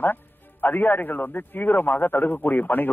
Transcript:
அதிகாரிகள் வந்து தீவிரமாக தடுக்கக்கூடிய பணிகள்.